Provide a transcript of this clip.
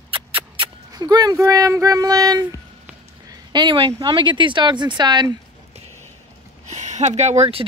Grim, grim, gremlin. Anyway, I'm gonna get these dogs inside. I've got work to do.